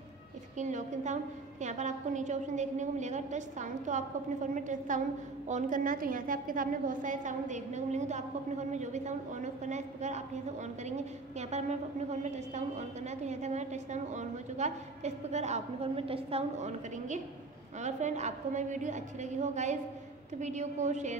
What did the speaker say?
Screen locking sound. तो यहाँ पर आपको नीचे ऑप्शन देखने को मिलेगा टच साउंड। तो आपको अपने फ़ोन में touch sound on करना है। तो यहाँ से आपके सामने बहुत सारे साउंड देखने को मिलेंगे। तो आपको अपने फ़ोन में जो भी sound on off करना है इस प्रकार आप यहाँ से ऑन करेंगे। तो यहाँ पर हमें अपने फ़ोन में touch sound on करना है। तो यहाँ से हमारा touch sound on हो चुका है। तो इस प्रकार आप अपने फ़ोन में touch sound on करेंगे। अगर फ्रेंड आपको मेरी वीडियो अच्छी लगी हो गाइस तो वीडियो को शेयर।